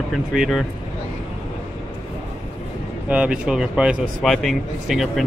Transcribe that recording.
Fingerprint reader, which will require a swiping fingerprint.